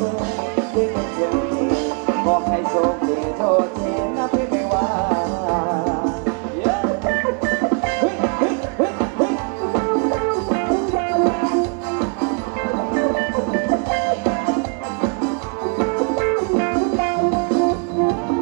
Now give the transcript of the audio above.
ที่คิดถึงพี่ขอให้โชคดีโชคดีนะพี่ไม่ว่า เฮ้ยเฮ้ยเฮ้ยเฮ้ย